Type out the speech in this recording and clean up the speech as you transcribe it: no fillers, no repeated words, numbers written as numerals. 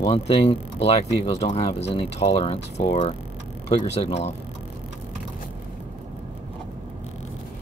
One thing black vehicles don't have is any tolerance for put your signal off.